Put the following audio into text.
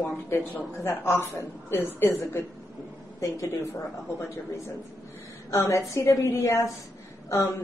To digital, because that often is a good thing to do for a whole bunch of reasons. At CWDS,